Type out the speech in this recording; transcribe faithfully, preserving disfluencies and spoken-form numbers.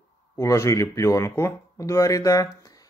Уложили пленку в два ряда.